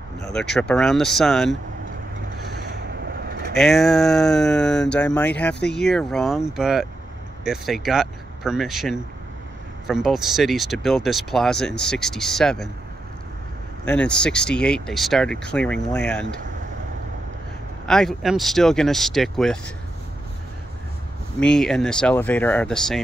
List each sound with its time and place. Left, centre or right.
0.3 s speech: centre
2.9 s vehicle: right
3.5 s speech: centre
13.8 s speech: centre
17.8 s speech: centre
21.4 s speech: centre